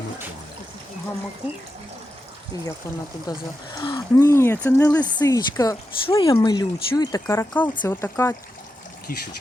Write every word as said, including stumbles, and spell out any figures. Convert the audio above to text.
Гамаку. І як вона туди за. Ні, це не лисичка. Що я мелю? Чуєте, каракал — це отака Кішечка.